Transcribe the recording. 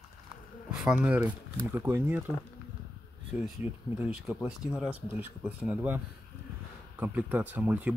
Фанеры никакой нету. Все, здесь идет металлическая пластина раз, металлическая пластина два. Комплектация мультибол.